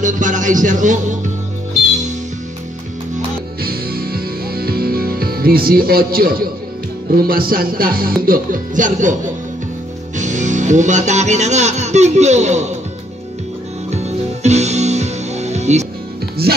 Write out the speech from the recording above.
Para kay Sir Ong. 18 Rumah Santa Zarco. Umatake na nga. Bingo!